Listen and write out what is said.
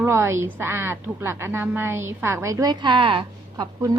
ร่อยสะอาดถูกหลักอนามัยฝากไว้ด้วยค่ะ ขอบคุณ